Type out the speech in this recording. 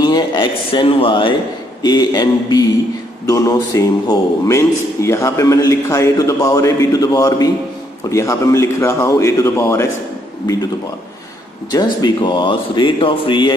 है x and y, a and b दोनों same हो। मीन्स यहाँ पे मैंने लिखा a to the power a, b to the power b, और यहाँ पे मैं लिख रहा हूं a to the power x, b to the power. Just because rate of reaction.